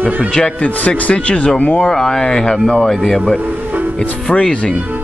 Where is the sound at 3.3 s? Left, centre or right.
Right.